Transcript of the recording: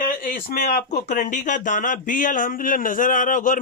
इसमें आपको करंडी का दाना भी अल्हम्दुलिल्लाह नजर आ रहा होगा। और